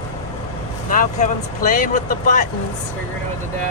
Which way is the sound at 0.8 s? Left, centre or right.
Left.